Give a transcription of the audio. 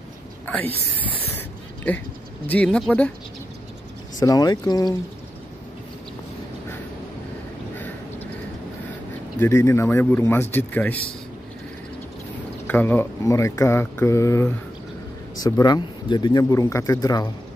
Ais. Jinak pada. Assalamualaikum. Jadi ini namanya burung masjid guys. Kalau mereka ke seberang jadinya burung katedral.